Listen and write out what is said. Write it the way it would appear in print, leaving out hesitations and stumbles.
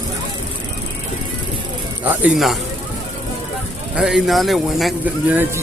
ဒါအိမ်သာအဲအိမ်သာနဲ့ဝင်နိုင်အမြဲကြည့်။